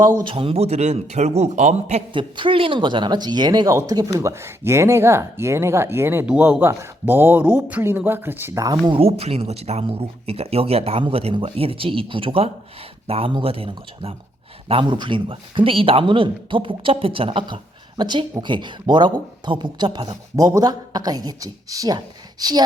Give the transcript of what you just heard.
노하우 정보들은 결국 unpacked 풀리는 거잖아. 맞지? 얘네가 어떻게 풀리는 거야? 얘네 노하우가 뭐로 풀리는 거야? 그렇지. 나무로 풀리는 거지. 나무로. 그러니까 여기가 나무가 되는 거야. 이해됐지? 이 구조가 나무가 되는 거죠. 나무. 나무로 풀리는 거야. 근데 이 나무는 더 복잡했잖아, 아까. 맞지? 오케이. 뭐라고? 더 복잡하다고. 뭐보다? 아까 얘기했지. 씨앗. 씨앗.